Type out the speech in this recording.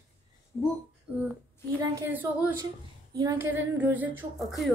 Bu İran kedisi olduğu için İran kedilerinin gözleri çok akıyor.